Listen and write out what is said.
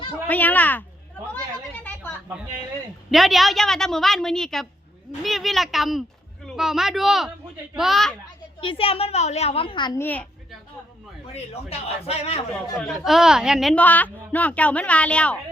ไปหยังล่ะ ของแท้เลย บักใหญ่เลย เดี๋ยวเดี๋ยวอย่าว่าแต่มื้อวานมื้อนี้กับมีวีรกรรมบอกมาดูบ่อีแซมมันเว้าแล้ววังหันนี่ เออนั่นเห็นบ่น้องเจ้ามันว่าแล้ว